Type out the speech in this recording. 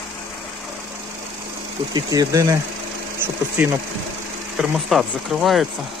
Тут тільки єдине, що постійно термостат закривається.